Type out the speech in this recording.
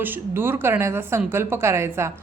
दूर करण्याचा संकल्प करायचा.